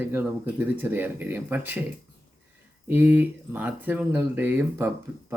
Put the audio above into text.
നമുക്ക് തിരിച്ചറിയാൻ കഴിയും. പക്ഷേ ഈ മാധ്യമങ്ങളുടെയും